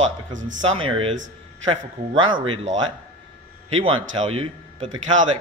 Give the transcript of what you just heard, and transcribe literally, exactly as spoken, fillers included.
Because in some areas, traffic will run a red light, he won't tell you, but the car that